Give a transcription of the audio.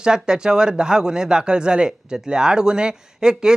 त्याच्यावर 10 गुन्हे दाखल झाले, ज्यातले 8 गुन्हे हे.